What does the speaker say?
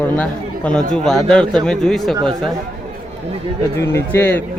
પણ હજુ વાદળ તમે જોઈ શકો છો, હજુ નીચે.